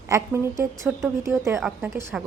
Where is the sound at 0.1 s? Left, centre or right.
Centre.